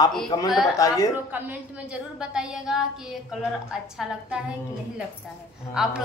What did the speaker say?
आप कमेंट बताइए, आप लोग कमेंट में जरूर बताइएगा कि ये कलर अच्छा लगता है कि नहीं लगता है। आप लोग।